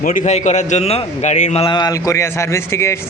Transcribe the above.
Modify করার জন্য। গাড়ির মালামাল কোরিয়ার সার্ভিস থেকে এসেছে।